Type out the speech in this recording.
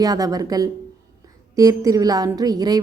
முடியாதவர்கள் தேர் திருவிழா அன்று.